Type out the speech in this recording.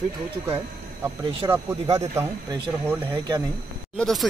Fit हो चुका है। अब प्रेशर आपको दिखा देता हूँ, प्रेशर होल्ड है क्या नहीं। हेलो दोस्तों,